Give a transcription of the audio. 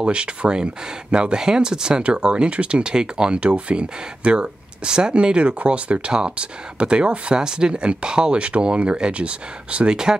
Polished frame. Now the hands at center are an interesting take on Dauphine. They're satinated across their tops, but they are faceted and polished along their edges, so they catch